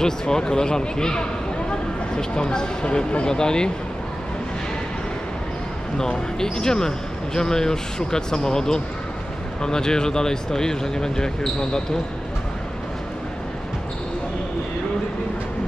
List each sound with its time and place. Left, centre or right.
0.0 s speech: centre
6.4 s speech: centre